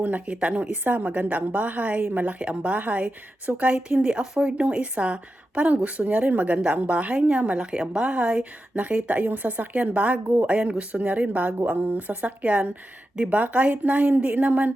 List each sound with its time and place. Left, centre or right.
0.0 s a woman's voice: right
0.7 s a woman's voice: right
2.4 s a woman's voice: right
4.0 s a woman's voice: right
8.7 s a woman's voice: right